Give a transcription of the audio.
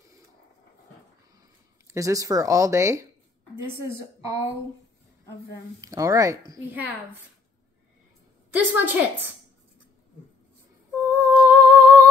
Is this for all day? This is all of them. All right. We have this much hits.